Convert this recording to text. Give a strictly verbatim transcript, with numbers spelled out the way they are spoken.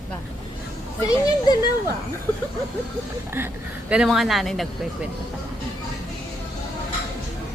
Sa inyong dalawa. Pero mga nanay nagkwekwento pala.